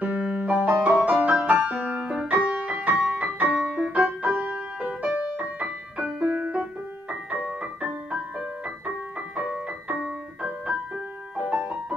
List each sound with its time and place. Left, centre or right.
0.0 s music: right
3.9 s music: right